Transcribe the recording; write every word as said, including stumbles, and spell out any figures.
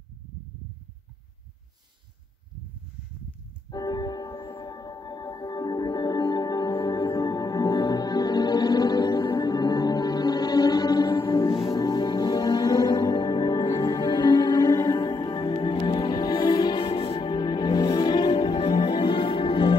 (no speech)